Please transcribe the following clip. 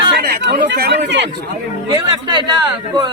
কেউ একটা এটা।